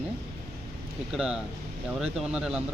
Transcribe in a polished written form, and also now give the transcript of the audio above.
ఇక్కడ ఎవరైతే ఉన్నారో వీళ్ళందరూ.